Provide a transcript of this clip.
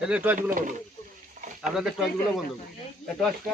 টর্চগুলো বন্ধ করুন, আপনাদের টর্চগুলো বন্ধ করুন। টর্চ।